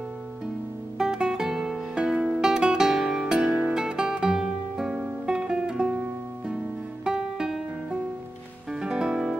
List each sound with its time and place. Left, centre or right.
0.9 s music: centre
7.1 s music: centre